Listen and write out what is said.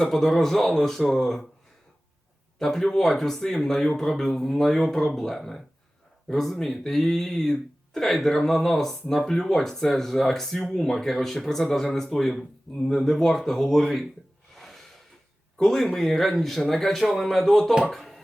Подорожало, що та плювать усім на його проблеми. Розумієте? І трейдерам на нас наплювать, це ж аксіома, коротше, про це навіть не стоїть, не варто говорити. Коли ми раніше накачали меду отак,